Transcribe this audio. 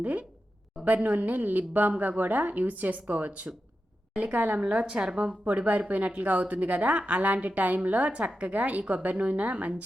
కొబ్బరి నూనెని లిప్ బామ్గా కూడా యూజ్ చేసుకోవచ్చు. చలికాలంలో చర్మం పొడిబారిపోయినట్లుగా అవుతుంది కదా, అలాంటి టైంలో చక్కగా ఈ కొబ్బరి నూనె మంచి.